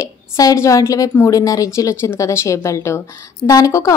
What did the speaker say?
side జాయింట్ల వైపు 3.5 ఇంచులు వచ్చింది కదా షేప్ బెల్ట్, దానికి ఒక